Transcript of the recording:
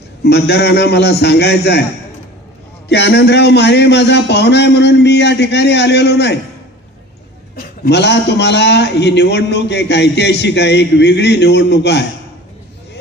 मतदारांना मला सांगायचं आहे की आनंदराव माने माझा पाहुणा आहे म्हणून मी या ठिकाणी आलेलो नाही. मला तुम्हाला ही निवडणूक एक ऐतिहासिक आहे, एक वेगळी निवडणूक आहे.